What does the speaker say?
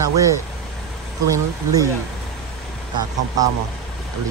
ဝ့ၢ်သွ့လံာ် တၢ်ခီပၤမး လံာ်